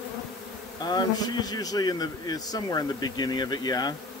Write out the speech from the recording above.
She's usually is somewhere in the beginning of it, yeah.